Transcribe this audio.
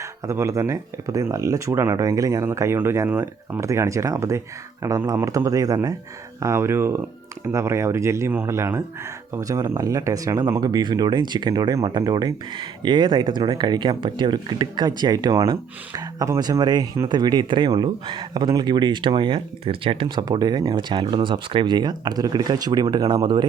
അതുപോലെ തന്നെ ഇപ്പോൾ ഇത് നല്ല ചൂടാണ് കേട്ടോ. എങ്കിലും ഞാനൊന്ന് കൈ കൊണ്ട് ഞാനൊന്ന് അമർത്തി കാണിച്ചു തരാം. അപ്പോൾ ഇത് കണ്ടോ, നമ്മൾ അമർത്തുമ്പോഴത്തേക്ക് തന്നെ ആ ഒരു എന്താ പറയുക, ഒരു ജെല്ലി മോഡലാണ്. അപ്പോൾ മച്ചാൻ നല്ല ടേസ്റ്റാണ്. നമുക്ക് ബീഫിന്റെ കൂടെയും ചിക്കന്റെ കൂടെയും മട്ടന്റെ കൂടെയും ഏത് ഐറ്റത്തിലൂടെയും കഴിക്കാൻ പറ്റിയ ഒരു കിടുക്കാച്ചി ഐറ്റമാണ്. അപ്പോൾ മച്ചാൻ വരെ ഇന്നത്തെ വീഡിയോ ഇത്രയേ ഉള്ളൂ. അപ്പോൾ നിങ്ങൾക്ക് ഈ വീഡിയോ ഇഷ്ടമായാൽ തീർച്ചയായിട്ടും സപ്പോർട്ട് ചെയ്യുക, ഞങ്ങളുടെ ചാനലോടൊന്ന് സബ്സ്ക്രൈബ് ചെയ്യുക. അടുത്തൊരു കിടുക്കാച്ചി വീഡിയോ മറ്റും കാണാം. അതുവരെ.